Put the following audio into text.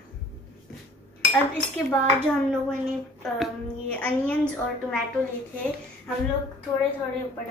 अब इसके बाद जो हम लोगों ने ये अनियंस और टोमेटो लिए थे, हम लोग थोड़े थोड़े ऊपर।